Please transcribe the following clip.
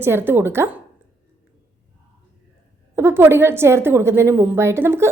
ചേർത്ത് കൊടുക്കാം. അപ്പോൾ പൊടികൾ ചേർത്ത് കൊടുക്കുന്നതിന് മുമ്പായിട്ട് നമുക്ക്